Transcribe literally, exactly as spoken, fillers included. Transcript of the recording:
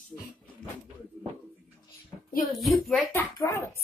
You, you break that promise.